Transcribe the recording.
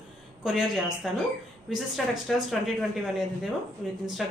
Courier చేస్తాను. విశిష్ట textiles 2021 అనేది ఇన్స్టాగ్రామ్.